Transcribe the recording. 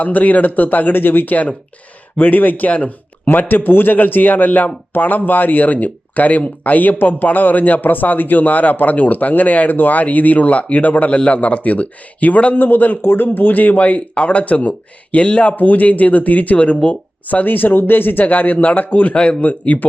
തന്ത്രിയുടെ തകിട് ജപിക്കാനും വെടിവെക്കാനും മറ്റ് പൂജകൾ ചെയ്യാനെല്ലാം പണം വാരി എറിഞ്ഞു. കാര്യം അയ്യപ്പൻ പണം എറിഞ്ഞ പ്രസാദിക്കുമെന്ന് ആരാ പറഞ്ഞു കൊടുത്തു. അങ്ങനെയായിരുന്നു ആ രീതിയിലുള്ള ഇടപെടലെല്ലാം നടത്തിയത്. ഇവിടെ നിന്ന് മുതൽ കൊടും പൂജയുമായി അവിടെ ചെന്നു എല്ലാ പൂജയും ചെയ്ത് തിരിച്ചു വരുമ്പോൾ സതീശൻ ഉദ്ദേശിച്ച കാര്യം നടക്കൂല എന്ന് ഇപ്പോൾ.